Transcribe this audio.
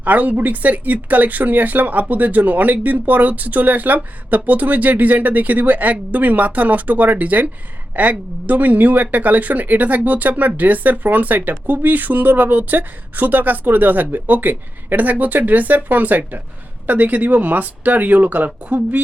আড়ং বুটিক্সের ঈদ কালেকশন নিয়ে আসলাম আপুদের জন্য। অনেকদিন পরে হচ্ছে চলে আসলাম। তা প্রথমে যে ডিজাইনটা দেখিয়ে দিব, একদমই মাথা নষ্ট করা ডিজাইন, একদমই নিউ একটা কালেকশন। এটা থাকবে হচ্ছে আপনার ড্রেসের ফ্রন্ট সাইডটা খুবই সুন্দরভাবে হচ্ছে সুতার কাজ করে দেওয়া থাকবে। ওকে, এটা থাকবে হচ্ছে ড্রেসের ফ্রন্ট সাইডটা। এটা দেখিয়ে দিব master yellow colour, খুবই